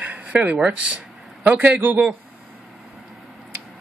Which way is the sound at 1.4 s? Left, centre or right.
Right.